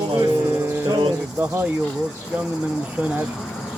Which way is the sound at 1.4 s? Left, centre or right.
Right.